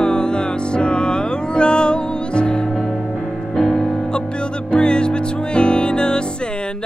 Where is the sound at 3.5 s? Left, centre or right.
Left.